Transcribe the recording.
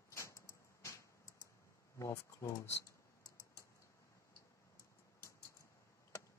Valve close.